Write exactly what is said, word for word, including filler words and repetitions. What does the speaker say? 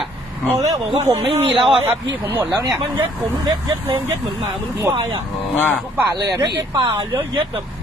ตอนแรกบอก คือผมไม่มีแล้วอะครับพี่ผมหมดแล้วเนี่ย มันเย็ดผมเย็ดเย็ดแรงเย็ดเหมือนหมาเหมือนควายอ่ะ อ่า ทุกบาทเลยอะ เย็ด พี่ ในป่าเยอะเย็ดแบบ